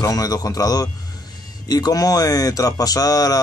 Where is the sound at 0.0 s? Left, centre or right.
Centre.